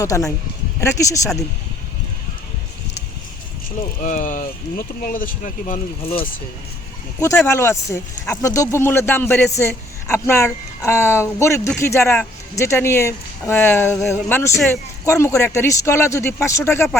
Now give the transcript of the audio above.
নাই, এটা কিসের স্বাধীন? আসলে নতুন বাংলাদেশে নাকি মানুষ ভালো আছে? কোথায় ভালো আছে? আপনার দ্রব্যমূল্যের দাম বেড়েছে, আপনার গরিব দুঃখী যারা, যেটা নিয়ে মানুষে কর্ম করে, একটা রিস্কওয়ালা যদি 500 টাকা পায়।